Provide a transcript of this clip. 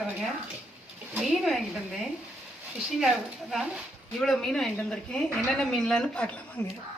மீன் வாங்கிட்டு வந்தேன். ஃபிஷிங்காக தான் இவ்வளோ மீன் வாங்கிட்டு வந்திருக்கேன். என்னென்ன மீன்லான்னு பார்க்கலாம் வாங்க.